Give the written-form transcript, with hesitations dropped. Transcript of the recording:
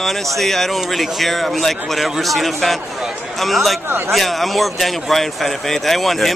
Honestly, I don't really care. I'm like whatever Cena fan. I'm like, yeah, I'm more of Daniel Bryan fan if anything. I want him.